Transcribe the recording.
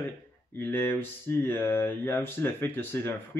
Il y a aussi le fait que c'est un fruit.